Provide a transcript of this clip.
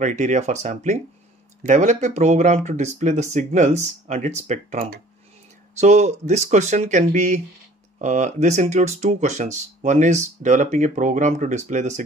Criteria for sampling. Develop a program to display the signals and its spectrum. So this question can be, this includes two questions. One is developing a program to display the